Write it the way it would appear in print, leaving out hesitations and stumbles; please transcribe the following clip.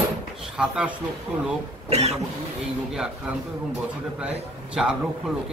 27 লক্ষ লোক মোটামুটি এই রোগে আক্রান্ত এবং বছরে প্রায় 4 লক্ষ লোকের।